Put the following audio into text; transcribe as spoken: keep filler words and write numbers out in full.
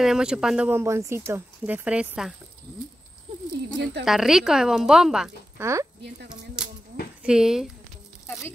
Tenemos chupando bomboncito de fresa. Está rico ese bombón, va. ¿Ah? Bien está comiendo bombón. Sí. Está rico.